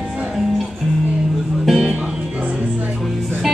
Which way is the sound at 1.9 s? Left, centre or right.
Right.